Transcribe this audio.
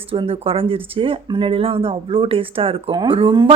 வந்து குறைஞ்சிருச்சு. முன்னாடிலாம் வந்து அவ்வளோ டேஸ்ட்டாக இருக்கும். ரொம்ப.